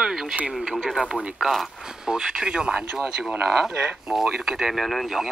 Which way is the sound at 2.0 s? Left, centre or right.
Centre.